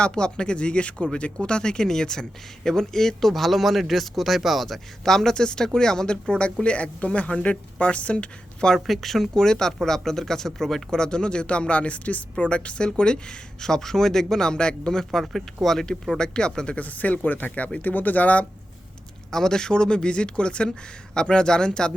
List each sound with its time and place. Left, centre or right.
0.0 s speech: left
8.9 s speech: centre
11.0 s speech: left
15.2 s speech: centre
16.1 s speech: left
16.7 s speech: left
17.5 s speech: left
17.8 s speech: left
19.3 s speech: centre